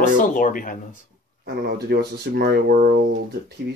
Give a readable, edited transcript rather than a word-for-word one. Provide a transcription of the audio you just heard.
What's the lore behind this? I don't know. Did you watch the Super Mario World TV